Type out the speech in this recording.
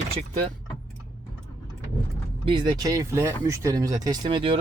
Çıktı. Biz de keyifle müşterimize teslim ediyoruz.